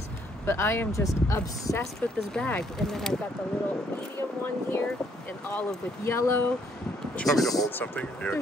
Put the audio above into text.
But I am just obsessed with this bag. And then I've got the little medium one here in olive with yellow. Do you want me to hold something? Here.